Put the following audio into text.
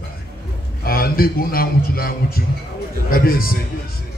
Ndị Igbo, unu anwụchula anwụchu. Kábíyèsí.